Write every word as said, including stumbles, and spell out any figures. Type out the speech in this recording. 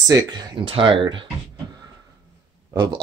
Sick and tired of